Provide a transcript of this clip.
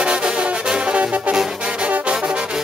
(no speech)